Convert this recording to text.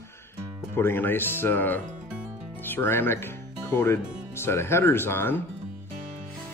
We're putting a nice ceramic coated set of headers on.